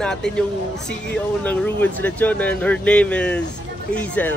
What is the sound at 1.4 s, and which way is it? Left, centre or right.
A man's voice, centre.